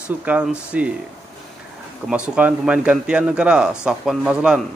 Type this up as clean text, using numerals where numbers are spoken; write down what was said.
Sukan SEA. Kemasukan pemain gantian negara Safwan Mazlan.